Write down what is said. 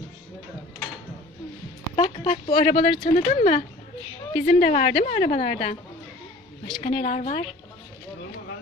Bak bak, bu arabaları tanıdın mı? Bizim de var değil mi arabalardan? Başka neler var?